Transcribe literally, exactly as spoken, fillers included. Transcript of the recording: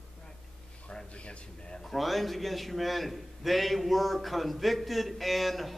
Right. Crimes against humanity. Crimes against humanity. They were convicted and